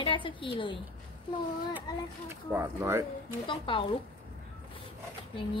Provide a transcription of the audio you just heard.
ไม่ได้สักทีเลย หนูอะไรคะ กวาดน้อย หนูต้องเป่าลูก อย่างนี้